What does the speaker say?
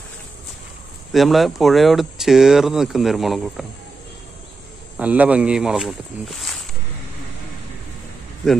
ഇത് നമ്മളെ പുഴയോട് ചേർന്ന് നിൽക്കുന്ന ഒരു മുളങ്കൂട്ടാണ്. നല്ല ഭംഗി മുളങ്കൂട്ടത്തിനുണ്ട്. ഇത്.